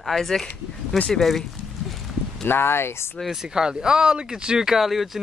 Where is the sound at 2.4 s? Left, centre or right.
Left.